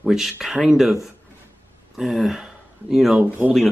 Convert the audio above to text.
which kind of, you know, holding a